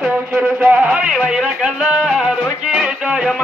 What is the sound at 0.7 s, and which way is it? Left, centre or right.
Speech, right.